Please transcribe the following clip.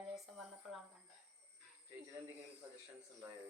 ദിവസം വന്നപ്പോഴാണ് കണ്ടത്. ചേച്ചിയുടെ എന്തെങ്കിലും സജഷൻസ് ഉണ്ടായോ?